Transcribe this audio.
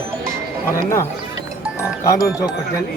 ಅವರನ್ನು ಕಾನೂನು ಚೌಕಟ್ಟಿನಲ್ಲಿ.